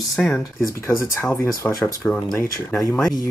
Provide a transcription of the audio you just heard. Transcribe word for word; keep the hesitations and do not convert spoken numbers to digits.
Sand is because it's how Venus flytraps grow in nature. Now you might be